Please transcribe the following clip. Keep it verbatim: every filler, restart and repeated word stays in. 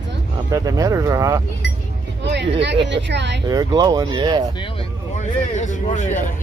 I bet them headers are hot. Oh yeah, I'm not gonna try. They're glowing, yeah. Stanley, hey, good morning.